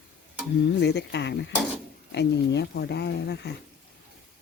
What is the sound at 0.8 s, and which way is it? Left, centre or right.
Speech, left.